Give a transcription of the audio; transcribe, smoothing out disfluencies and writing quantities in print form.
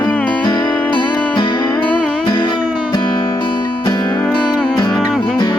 (no speech)